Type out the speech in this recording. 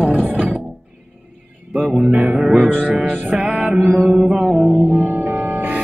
But whenever I try to move on.